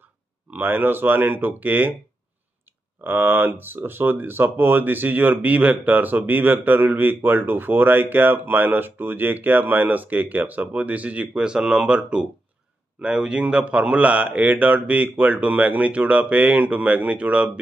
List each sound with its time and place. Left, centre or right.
0.5 s speech: right
3.0 s a man's voice: right